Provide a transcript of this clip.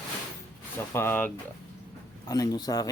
Sa pag ano nyo sa akin.